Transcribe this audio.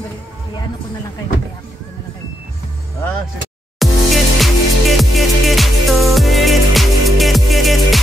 I-ano ko na lang kayo, may update ko na lang kayo. Ah, sige.